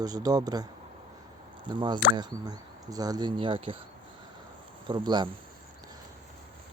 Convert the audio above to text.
Дуже добре, нема з них взагалі ніяких проблем.